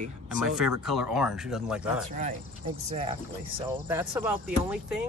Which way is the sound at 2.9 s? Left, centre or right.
Centre.